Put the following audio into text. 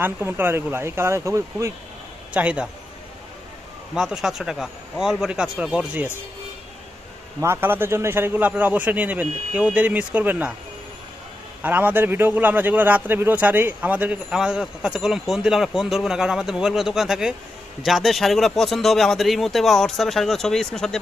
Uncommon colour এগুলো, এই কালারের খুবই খুবই চাহিদা। মাত্র 700 টাকা, অল বডি কাজ করা, গর্জিয়াস। মা খালাদের জন্য এই শাড়িগুলো আপনারা অবশ্যই নিয়ে নেবেন, কেউ দেরি মিস করবেন না। আর আমাদের ভিডিওগুলো আমরা যেগুলো রাত্রে ভিডিও ছাড়ি, আমাদের কাছে কোনো ফোন দিলে আমরা ফোন ধরবো না, কারণ আমাদের মোবাইলগুলো দোকান থাকে। যাদের শাড়িগুলো পছন্দ হবে আমাদের এই মুহূর্তে বা হোয়াটসঅ্যাপে শাড়িগুলো ছবি স্ক্রিনশট দিয়ে।